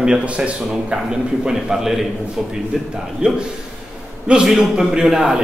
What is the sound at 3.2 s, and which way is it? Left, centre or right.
A man's voice, centre.